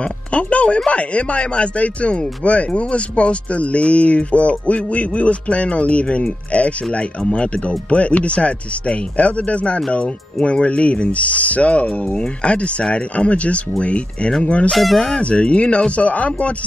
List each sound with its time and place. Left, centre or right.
0.0 s speech: left
14.7 s speech: centre
15.1 s speech: left